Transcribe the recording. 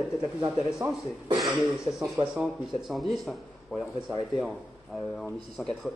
Peut-être la plus intéressante, c'est les années 1660-1710. Bon, en fait, ça s'arrêtait en